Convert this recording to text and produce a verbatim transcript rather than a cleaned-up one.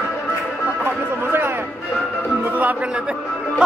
आपने समोसे खाए हैं, मुँह तो साफ कर लेते।